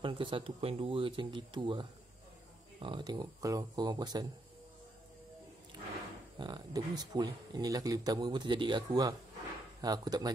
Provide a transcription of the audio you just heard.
Ke 1.2 macam gitu lah. Tengok kalau korang perasan. Dia punya spool ni. Inilah kali pertama pun terjadi kat aku lah. Aku tak pernah.